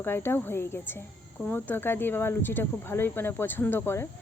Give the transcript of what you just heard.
তরকারিটাও হয়ে গেছে। কুমড়োর তরকারি দিয়ে বাবা লুচিটা খুব ভালোই মানে পছন্দ করে।